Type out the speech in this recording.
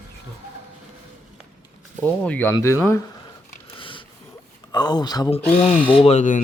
이게 안 되나? 아우, 4번 꽁 한번 먹어봐야 되는데.